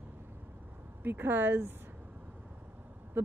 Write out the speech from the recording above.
Because the